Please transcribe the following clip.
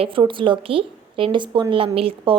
ఫ్రూట్స్లోకి 2 స్పూన్ల milk powder.